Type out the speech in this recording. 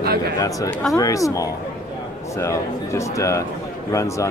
Okay. That's it's very small. So it just runs on.